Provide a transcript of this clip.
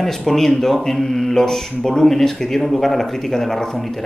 Exponiendo en los volúmenes que dieron lugar a la crítica de la razón literaria.